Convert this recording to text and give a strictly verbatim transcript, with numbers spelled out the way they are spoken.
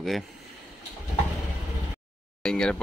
Okay, ഭയങ്കര.